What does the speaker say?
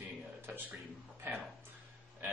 A touchscreen panel.